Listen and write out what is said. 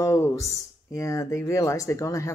Yeah, they realize they're going to have